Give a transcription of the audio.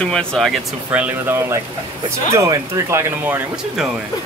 Too much, so I get too friendly with them. I'm like, what you doing? 3 o'clock in the morning. What you doing?